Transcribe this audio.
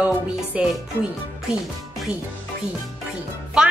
We say V, V, V, V, V.